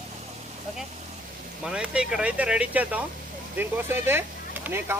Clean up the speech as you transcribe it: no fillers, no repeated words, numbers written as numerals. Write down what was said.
Okay. మనమైతే ఇక్కడ అయితే రెడీ చేద్దాం. దీనికోసం అయితే నేను.